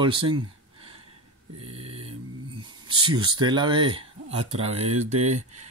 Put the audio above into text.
Olsen, si usted la ve a través de